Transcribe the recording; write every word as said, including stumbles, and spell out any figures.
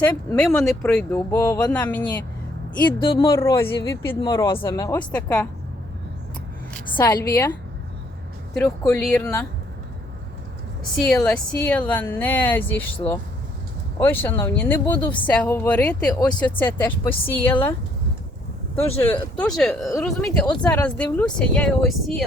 Це мимо не пройду, бо вона мені і до морозів, і під морозами. Ось така сальвія трьохколірна. Сіяла, сіяла, не зійшло. Ой, шановні, не буду все говорити. Ось оце теж посіяла. Тоже, тоже, розумієте, от зараз дивлюся, я його сіяла.